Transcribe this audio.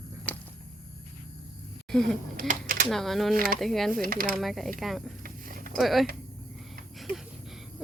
น้องอนนท์มาแต่เฮือนผืนพี่น้องมากับไอ้กั้ง โอ้ยโอ้ย